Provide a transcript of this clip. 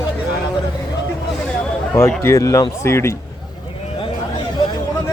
ബാക്കിയെല്ലാം CD.